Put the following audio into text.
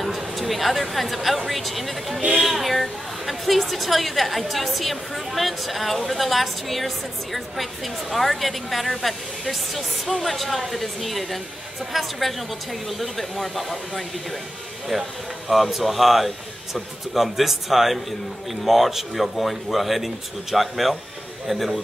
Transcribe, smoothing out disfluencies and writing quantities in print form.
Doing other kinds of outreach into the community here. I'm pleased to tell you that I do see improvement over the last 2 years since the earthquake. Things are getting better, but there's still so much help that is needed. And so Pastor Reginald will tell you a little bit more about what we're going to be doing. Yeah. So hi. So this time in March, we are heading to Jacmel, and then we're